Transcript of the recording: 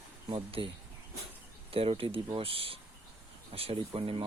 মধ্যে 13টি দিবস আষাঢ়ী পূর্ণিমা।